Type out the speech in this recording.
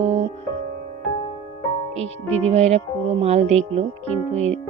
এই দিদিভাইরা পুরো মাল দেখলো, কিন্তু।